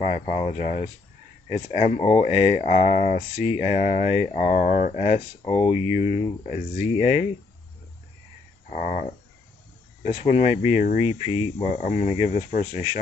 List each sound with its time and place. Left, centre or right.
0.0 s speech: left
8.6 s speech: left